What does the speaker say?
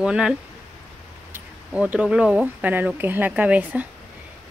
Otro globo para lo que es la cabeza.